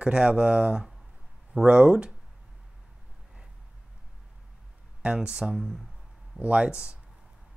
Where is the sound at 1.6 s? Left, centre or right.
Centre.